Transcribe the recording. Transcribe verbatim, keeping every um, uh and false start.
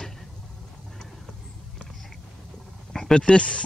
But this